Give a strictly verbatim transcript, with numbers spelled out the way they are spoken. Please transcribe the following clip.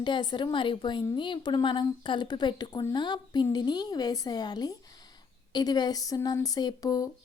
ఎసరు మరిగిపోయింది. ఇప్పుడు మనం కలిపి పెట్టుకున్న పిండిని వేసేయాలి. ఇది వేస్తున్నంతసేపు.